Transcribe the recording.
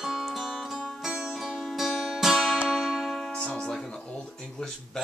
Sounds like an old English.